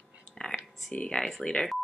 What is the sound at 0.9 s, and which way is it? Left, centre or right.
Speech, left.